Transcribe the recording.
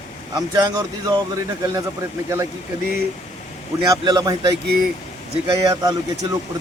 आमच्या अंगावरती जबाबदारी ढकलण्याचा प्रयत्न केला की कधी कुणी आपल्याला माहीत आहे की जे काही या तालुक्याचे लोकप्रतिनिधी.